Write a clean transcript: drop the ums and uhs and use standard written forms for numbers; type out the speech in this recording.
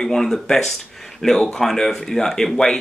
One of the best little kind of, you know, it weighs